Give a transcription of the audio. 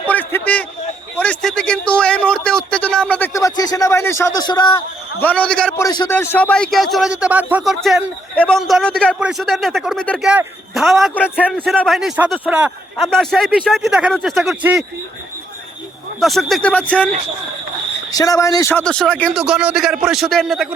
পরিস্থিতি কিন্তু এই মুহূর্তে উত্তেজনা আমরা দেখতে পাচ্ছি। সেনাবাহিনীর সদস্যরা গণ অধিকার পরিষদের সবাইকে চলে যেতে বাধ্য করছেন এবং গণ অধিকার পরিষদের নেতাকর্মীদেরকে ধাওয়া করেছেন সেনাবাহিনীর সদস্যরা। আমরা সেই বিষয়টি দেখানোর চেষ্টা করছি। দর্শক দেখতে পাচ্ছেন, সেনাবাহিনীর সদস্যরা কিন্তু গণ অধিকার পরিষদের নেতা।